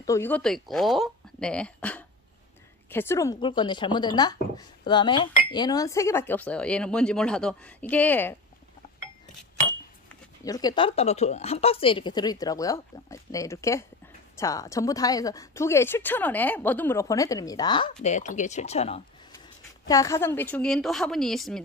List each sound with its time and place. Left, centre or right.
0.0 s speech: centre
10.4 s speech: centre
18.0 s speech: left
19.9 s speech: centre